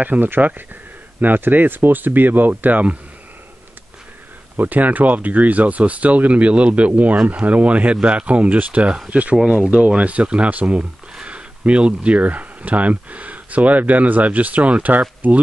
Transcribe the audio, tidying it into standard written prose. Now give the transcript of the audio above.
Back in the truck. Now today it's supposed to be about 10 or 12 degrees out, so it's still going to be a little bit warm. I don't want to head back home just for one little doe, and I still can have some mule deer time. So what I've done is I've just thrown a tarp.